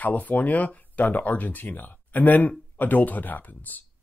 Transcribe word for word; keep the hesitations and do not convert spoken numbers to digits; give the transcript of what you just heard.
California down to Argentina. And then adulthood happens.